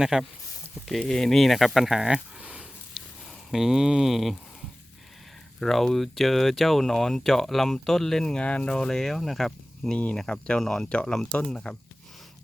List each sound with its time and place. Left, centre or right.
0.0 s speech: centre
0.9 s speech: centre
2.4 s a sound: right
3.5 s speech: centre
5.5 s speech: centre; by 8.7 s left
8.7 s speech: centre
10.2 s speech: centre
10.8 s speech: centre